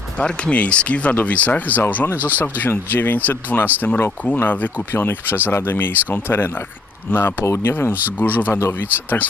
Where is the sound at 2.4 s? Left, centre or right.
Left.